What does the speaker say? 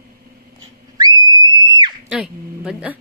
Ay, bad ah.